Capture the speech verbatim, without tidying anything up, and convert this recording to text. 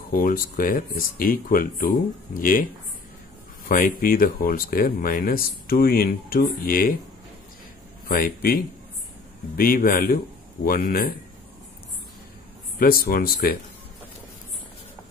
Whole square is equal to a five p the whole square minus two into a five p, b value one plus one square.